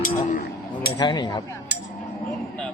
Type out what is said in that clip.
มาเบิ่งทางนี้ครับ